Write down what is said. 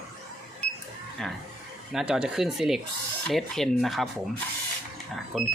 หน้าจอจะขึ้น select red pen นะครับผม กล